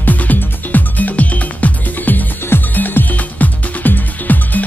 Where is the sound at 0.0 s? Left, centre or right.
Left.